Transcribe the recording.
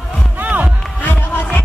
เดี๋ยวขอเช็ค